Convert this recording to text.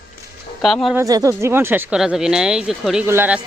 কামার বাজে তো জীবন শেষ করা যাবে না। এই যে খড়িগুলা।